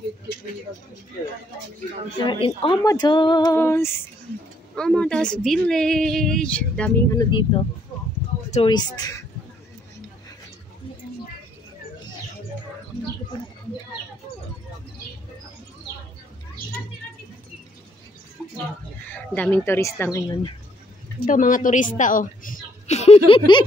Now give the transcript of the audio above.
We are in Omodos. Omodos Village. Daming ano dito. Tourist. Daming turista ngayon. Ito, mga turista, oh.